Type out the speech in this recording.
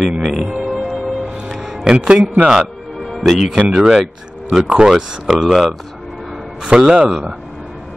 Me. And think not that you can direct the course of love, for love.